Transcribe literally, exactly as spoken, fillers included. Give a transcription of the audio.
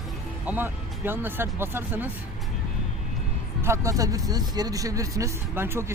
Ama bir anda sert basarsanız takla atabilirsiniz, yere düşebilirsiniz. Ben çok.